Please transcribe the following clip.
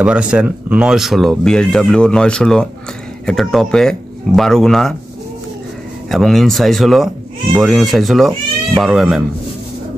এবার আসছেন 916 BSW 916, একটা টপে 12 গুণা এবং ইন সাইজ হলো, বোরিং সাইজ হলো 12 mm।